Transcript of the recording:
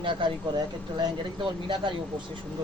মিনাকারি করে এক একটা লেহেঙ্গা, এটা কিন্তু আবার মিনাকারিও করছে সুন্দর।